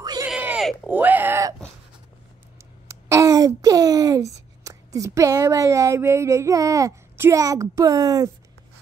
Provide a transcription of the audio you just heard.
Where? And there's this bear, drag birth.